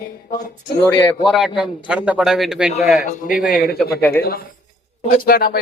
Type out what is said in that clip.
நம்மளுடைய போராட்டம் நடத்தப்பட வேண்டும் என்ற முடிவு எடுக்கப்பட்டது. நம்ம.